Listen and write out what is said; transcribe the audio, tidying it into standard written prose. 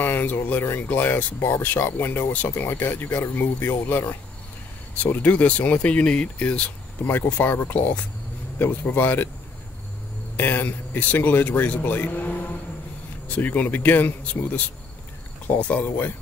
Or lettering glass, barbershop window or something like that, you got to remove the old lettering. So to do this, the only thing you need is the microfiber cloth that was provided and a single edge razor blade. So you're going to begin, smooth this cloth out of the way.